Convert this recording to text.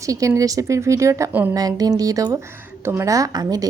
Chicken রেসিপির ভিডিওটা অন্য একদিন দিয়ে দেবো। তোমরা আমি।